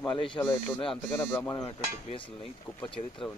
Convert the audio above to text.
మలేషియాలో ఎట్లున్నాయి అంతకన్నా బ్రహ్మాండమైనటువంటి ప్లేస్లు ఉన్నాయి, గొప్ప చరిత్ర ఉంది.